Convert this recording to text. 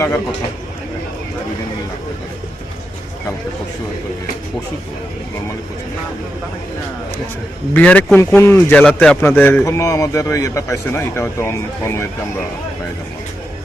লাগার কথা, 2 দিন লাগতে পারে। কালকে পরশু হয়তো গিয়ে, পরশু তো নর্মালি পৌঁছে। বিহারে কোন কোন জেলাতে আপনাদের? এখনো আমাদের এটা পাইছে না, এটা হয়তো অন ওয়েতে আমরা পেয়ে যাবো।